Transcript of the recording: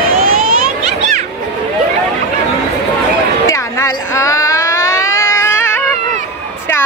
ध्यान.